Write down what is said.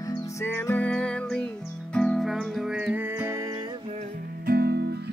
Salmon leap from the river.